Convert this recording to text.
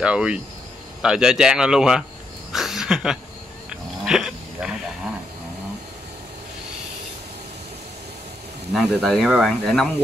Trời, tài chơi trang lên luôn hả? Đó, ra mấy cá này. Mình ăn từ từ nha các bạn, để nóng.